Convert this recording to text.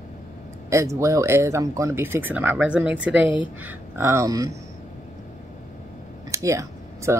As well as I'm going to be fixing up my resume today. Yeah, so.